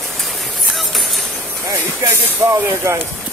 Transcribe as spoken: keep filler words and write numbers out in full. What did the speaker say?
All right, he's got a good call there, guys.